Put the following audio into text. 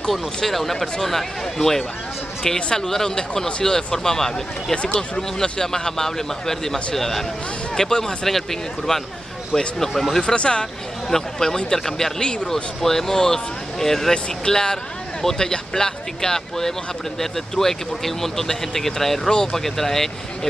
Conocer a una persona nueva, que es saludar a un desconocido de forma amable, y así construimos una ciudad más amable, más verde y más ciudadana. ¿Qué podemos hacer en el Picnic Urbano? Pues nos podemos disfrazar, nos podemos intercambiar libros, podemos reciclar botellas plásticas, podemos aprender de trueque porque hay un montón de gente que trae ropa, que trae